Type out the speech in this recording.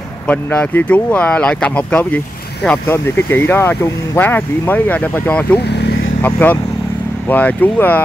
Mình kêu chú lại cầm hộp cơm cái gì? Cái hộp cơm thì cái chị đó chung quán chị mới đem qua cho chú hộp cơm. Và chú.